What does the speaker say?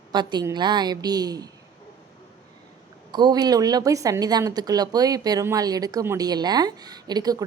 பார்த்தீங்களா எப்படி கோவில் உள்ளே போய் சன்னிதானத்துக்குள்ளே போய் பெருமாள் எடுக்க முடியலை, எடுக்க.